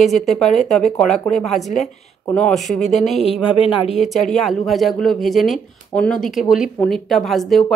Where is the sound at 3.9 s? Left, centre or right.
Centre.